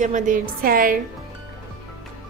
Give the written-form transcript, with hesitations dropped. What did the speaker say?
আমাদের স্যার।